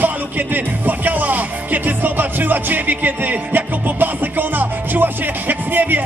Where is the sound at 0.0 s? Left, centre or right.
Right.